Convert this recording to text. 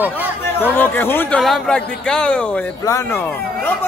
Como que juntos la han practicado, de plano.